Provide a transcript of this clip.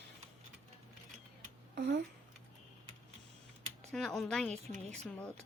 Aha. Sen ondan geçmeyeceksin bu arada.